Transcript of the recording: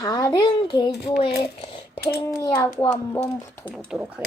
다른 개조의 팽이하고 한번 붙어보도록 하겠습니다.